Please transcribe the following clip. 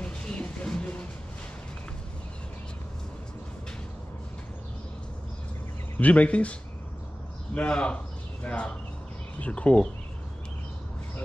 Did you make these? No, no. These are cool.